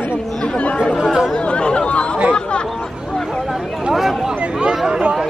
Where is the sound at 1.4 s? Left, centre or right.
Left.